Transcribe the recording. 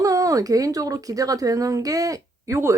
저는 개인적으로 기대가 되는 게 요거예요.